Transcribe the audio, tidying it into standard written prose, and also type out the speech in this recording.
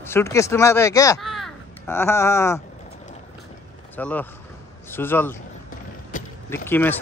Suitcase तुम्हारा है क्या? हाँ, चलो सुजल डिक्की में।